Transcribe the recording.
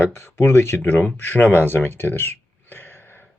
Buradaki durum şuna benzemektedir.